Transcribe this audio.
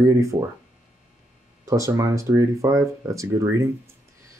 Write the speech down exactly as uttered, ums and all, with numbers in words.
three eighty-four. Plus or minus three eighty-five, that's a good reading.